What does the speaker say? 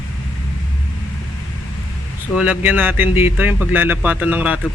So lagyan natin dito yung paglalapatan ng rattle.